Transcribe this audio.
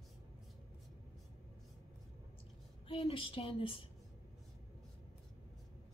I understand this.